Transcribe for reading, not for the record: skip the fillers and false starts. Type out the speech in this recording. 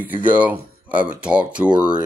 Ago. I haven't talked to her.